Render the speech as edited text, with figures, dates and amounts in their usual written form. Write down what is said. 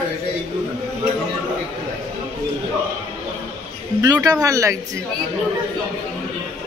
ব্লুটা ভাল লাগছে।